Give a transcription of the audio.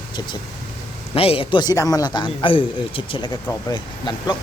เช็ดเช็ด ไหนไอ้ตัวสีดำมันละตา เออ เออ เช็ดเช็ดแล้วก็กรอบเลย ดันปลก